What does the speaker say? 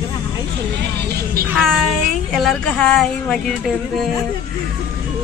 Hi எல்லாருக்கும் hi மகிழ்கிட்டேருந்து.